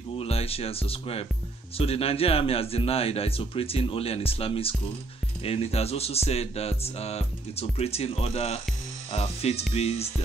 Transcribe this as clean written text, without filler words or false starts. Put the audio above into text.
Like, share, and subscribe. So the Nigerian Army has denied that it's operating only an Islamic school, and it has also said that it's operating other faith-based